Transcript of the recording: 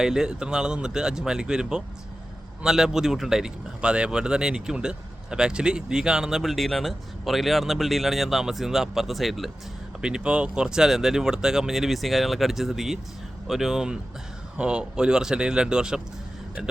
അതിൽ ഇത്ര നാൾ നിന്നിട്ട് അജ്മാനിലേക്ക് വരുമ്പോൾ നല്ല ബുദ്ധിമുട്ടുണ്ടായിരിക്കും. അപ്പോൾ അതേപോലെ തന്നെ എനിക്കുമുണ്ട്. അപ്പോൾ ആക്ച്വലി ഈ കാണുന്ന ബിൽഡിങ്ങിലാണ്, പുറകിൽ കാണുന്ന ബിൽഡിങ്ങിലാണ് ഞാൻ താമസിക്കുന്നത്, അപ്പുറത്തെ സൈഡിൽ. അപ്പോൾ ഇനിയിപ്പോൾ കുറച്ചാൽ എന്തായാലും ഇവിടുത്തെ കമ്പനിയിൽ വിസയും കാര്യങ്ങളൊക്കെ അടിച്ച സ്ഥിതിക്ക് ഒരു വർഷം അല്ലെങ്കിൽ 2 വർഷം.